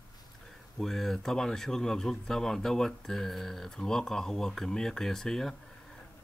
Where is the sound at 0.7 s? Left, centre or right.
Centre.